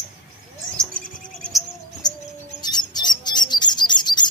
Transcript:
(no speech)